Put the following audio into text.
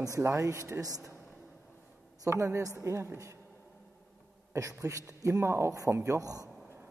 Ganz leicht ist, sondern er ist ehrlich. Er spricht immer auch vom Joch.